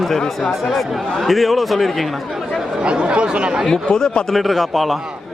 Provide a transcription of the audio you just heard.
சரி சரி சரி சரி. இது எவ்வளோ சொல்லியிருக்கீங்கண்ணா? அது 30 சொன்னாங்க. 30, 10 லிட்டருக்கா பாலாம்?